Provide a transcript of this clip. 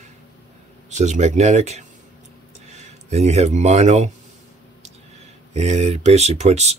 It says magnetic. Then you have mono, and it basically puts